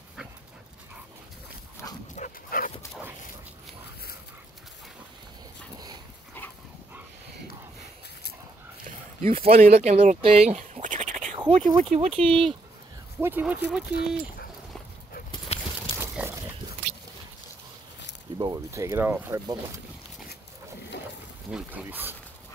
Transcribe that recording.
You funny looking little thing. Woochie, woochie, woochie. Woochie, woochie, woochie. You better be taking off, right, Bubba? Move, please.